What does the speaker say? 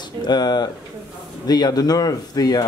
The nerve, the